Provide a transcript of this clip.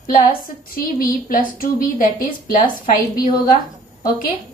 Plus 3b plus 2b that is plus 5b होगा, okay.